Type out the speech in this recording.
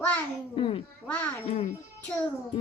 One, one, two.